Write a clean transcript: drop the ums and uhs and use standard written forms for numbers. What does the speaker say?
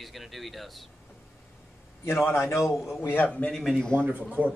He's going to do, he does. You know, and I know we have many, many wonderful corporate.